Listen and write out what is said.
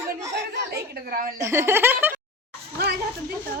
बरं झालं इकडे रावलं. माझ्या हातात दिलता.